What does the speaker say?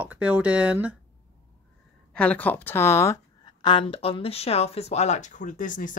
Building, helicopter, and on this shelf is what I like to call a Disney